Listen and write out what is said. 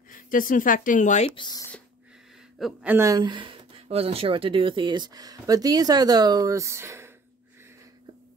Disinfecting wipes. Oh, and then I wasn't sure what to do with these, but these are those.